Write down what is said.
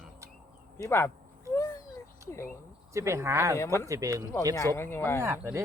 พี่บาป สิไปหาคนสิไปเก็บศพมันยากอะเด้